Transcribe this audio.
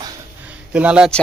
இது நல்லா.